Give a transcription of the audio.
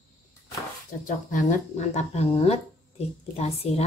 Cocok banget, mantap banget. Kita siram.